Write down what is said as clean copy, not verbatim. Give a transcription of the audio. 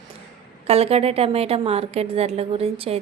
కలకడ టమాటా market ధరల గురించి.